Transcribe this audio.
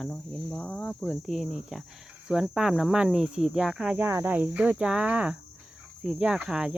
เนาะเห็นบ่พื้นที่นี่จ้ะสวนปาล์มน้ำมันนี่ฉีดยาฆ่าหญ้าได้เด้อจ้า ฉีดยาฆ่า